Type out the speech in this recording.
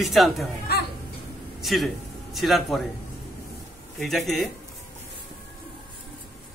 আনতে হয় ছিলে, ছিলার পরে এইটাকে।